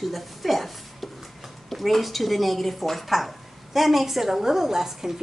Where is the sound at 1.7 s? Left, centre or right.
Centre.